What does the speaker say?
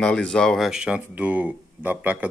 Finalizar o restante da placa.